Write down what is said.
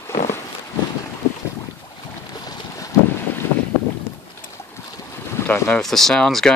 Don't know if the sound's going